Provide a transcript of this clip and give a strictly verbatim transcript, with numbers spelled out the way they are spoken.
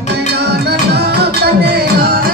நானே.